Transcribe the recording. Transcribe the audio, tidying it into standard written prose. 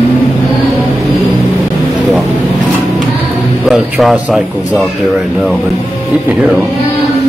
So, a lot of tricycles out there right now, but you can hear them.